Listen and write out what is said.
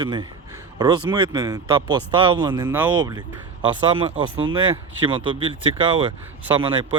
Розмитнений та поставлений на облік. А саме основне, чим автомобіль цікавий, саме найперше.